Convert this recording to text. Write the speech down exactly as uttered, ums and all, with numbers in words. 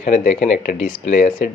এখানে দেখেন একটা ডিসপ্লে আছে।